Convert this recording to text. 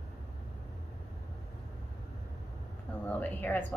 A little bit here as well.